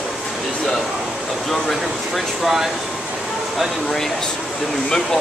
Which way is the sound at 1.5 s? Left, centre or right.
Centre.